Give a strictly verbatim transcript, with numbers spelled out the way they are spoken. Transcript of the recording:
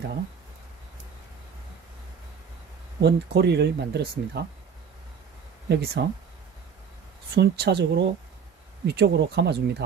원고리를 만들었습니다. 여기서 순차적으로 위쪽으로 감아줍니다.